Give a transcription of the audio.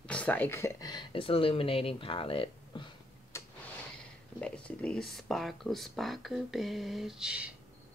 It's like, it's illuminating palette. Basically, sparkle, sparkle, bitch.